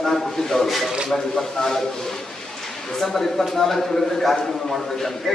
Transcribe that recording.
ಹುಟ್ಟಿದ್ದವರು 1924 December 24 ಒಳಗಡೆ ಕಾರ್ಯಕ್ರಮ ಮಾಡಬೇಕಂತ.